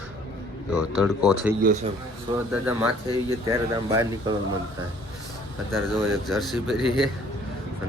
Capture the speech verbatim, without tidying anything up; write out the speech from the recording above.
જો તડકો થઈ ગયો છે. સુરત દાદા માથે આવી ગયા ત્યારે આમ બહાર નીકળવાનું મન થાય. અત્યારે જો એક જર્સી પહેરી છે.